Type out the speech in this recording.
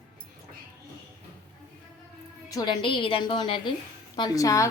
చూడండి, ఈ విధంగా ఉన్నది పల్చగా.